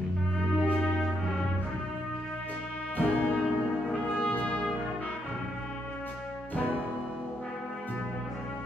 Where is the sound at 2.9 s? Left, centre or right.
Left.